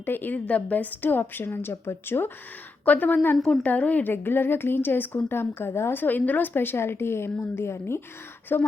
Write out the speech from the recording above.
ఇది the best option అని చెప్పొచ్చు. కొంతమంది అనుకుంటారు ఈ రెగ్యులర్గా క్లీన్ చేసుకుంటాం కదా, సో ఇందులో స్పెషాలిటీ ఏముంది అని. సో.